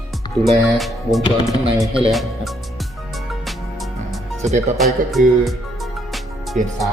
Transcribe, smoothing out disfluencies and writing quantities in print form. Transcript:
ดูแลวงจรข้างในให้แล้วครับ step ต่อไปก็คือ เปลี่ยนสาย